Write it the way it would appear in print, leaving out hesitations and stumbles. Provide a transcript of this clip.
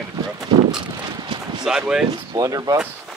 Sideways. Blunderbuss.